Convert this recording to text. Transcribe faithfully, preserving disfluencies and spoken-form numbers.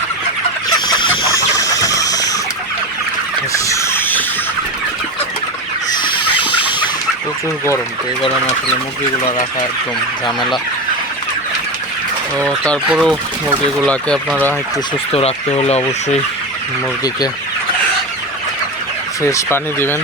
প্রচুর গরম, তো এই গরমে আসলে মুরগিগুলো রাখা একদম ঝামেলা। তো তারপরেও মুরগিগুলাকে আপনারা একটু সুস্থ রাখতে হলে অবশ্যই মুরগিকে ফ্রেশ পানি দিবেন।